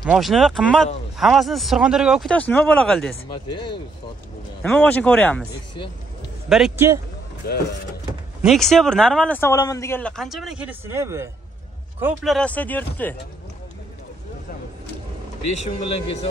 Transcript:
Mashinalar qimmat, hammasini Surxondaryoga olib ketyapsiz, nima bo'la qildingiz? Qimmat, sotib bo'lmayapti. Nima mashina ko'ryapmiz? Nexia. 1 2 Nexia bir normalisidan olaman deganlar qancha bilan kelishsin bu? Ko'plar Rossiyada yuribdi. 5 ming bilan kelsa.